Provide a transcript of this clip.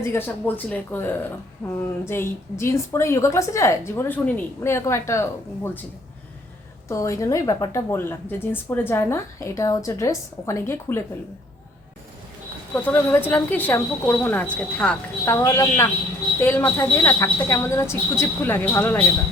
জিজ্ঞাসা বলছিল যে জিন্স পরে যোগা ক্লাসে যায়, জীবনে শুনিনি, মানে এরকম একটা বলছিল। তো এই জন্যই ব্যাপারটা বললাম যে জিন্স পরে যায় না, এটা হচ্ছে ড্রেস, ওখানে গিয়ে খুলে ফেলবে। প্রথমে ভেবেছিলাম কি শ্যাম্পু করবো না আজকে, থাক, তা ভাবলাম না, তেল মাথায় দিয়ে না থাকতে কেমন যেন চিপকু চিপকু লাগে, ভালো লাগে না।